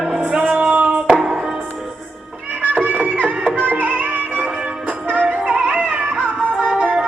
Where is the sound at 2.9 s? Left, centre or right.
Right.